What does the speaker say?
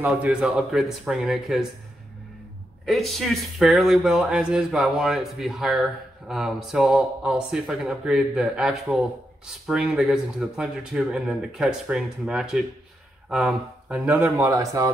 I'll do is I'll upgrade the spring in it because it shoots fairly well as is, but I want it to be higher. So I'll see if I can upgrade the actual spring that goes into the plunger tube and then the catch spring to match it. Another mod I saw.